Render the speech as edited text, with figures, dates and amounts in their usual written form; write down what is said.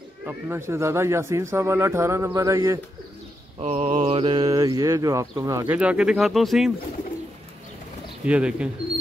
अपना शहजादा यासीन साहब वाला 18 नंबर है ये। और ये जो आपको मैं आगे जाके दिखाता हूँ सीन, ये देखें।